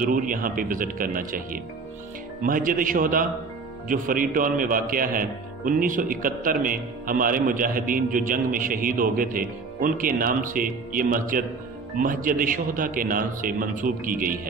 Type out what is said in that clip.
ज़रूर यहाँ पे विज़िट करना चाहिए। मस्जिद शुहदा जो फरीद टाउन में वाक़ है, 1971 में हमारे मुजाहिदीन जो जंग में शहीद हो गए थे उनके नाम से ये मस्जिद मस्जिद शुहदा के नाम से मंसूब की गई है।